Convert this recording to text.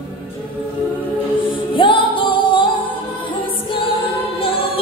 You're the one who's gonna.